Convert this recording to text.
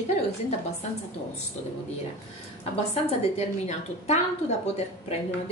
Sagittario che si sente abbastanza tosto, devo dire, abbastanza determinato, tanto da poter prendere una